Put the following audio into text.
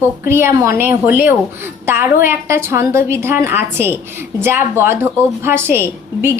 প্রক্রিয়া মনে হলেও তারও একটা ছন্দবিধান আছে, যা বদ অভ্যাসে।